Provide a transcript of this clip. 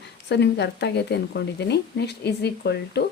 So ನಿಮ್ಗೆ ಅರ್ಥ ಆಗೈತೆ ಅಂದ್ಕೊಂಡಿದ್ದೀನಿ. Next is equal to.